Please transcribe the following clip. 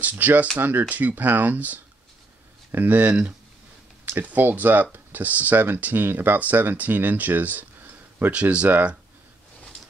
It's just under 2 pounds, and then it folds up to about 17 inches, which is